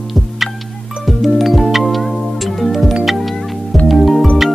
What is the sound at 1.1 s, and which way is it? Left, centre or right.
Music, centre.